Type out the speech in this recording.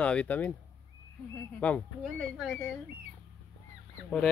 Vitamina. Vamos. Por